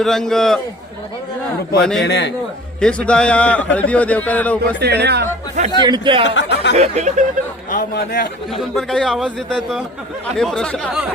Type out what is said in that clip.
रंग माने हे सुद्धा या हळदी व देवकार्याला उपस्थित आहेत. तिथून पण काही आवाज देत आहेत. हे.